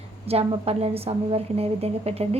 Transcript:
జామ పండ్లను స్వామివారికి నైవేద్యంగా పెట్టండి.